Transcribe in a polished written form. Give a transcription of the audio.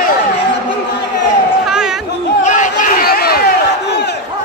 Hai, Andu!